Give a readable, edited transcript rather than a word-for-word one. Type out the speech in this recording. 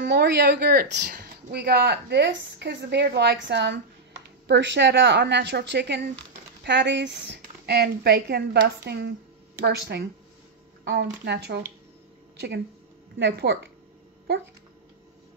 More yogurt. We got this because the beard likes them. Bruschetta all natural chicken patties and bacon bursting all natural chicken. No, pork. Pork?